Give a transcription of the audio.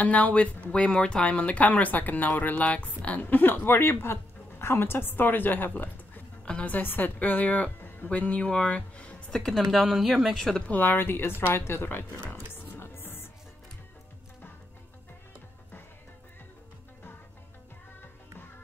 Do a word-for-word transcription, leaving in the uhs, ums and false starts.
And now with way more time on the camera, so I can now relax and not worry about how much storage I have left. And as I said earlier, when you are sticking them down on here, make sure the polarity is right, they're the right way around. And that's...